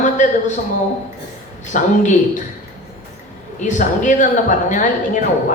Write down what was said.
ദിവസമോ സംഗീത്. ഈ സംഗീതം എന്ന് പറഞ്ഞാൽ ഇങ്ങനെ.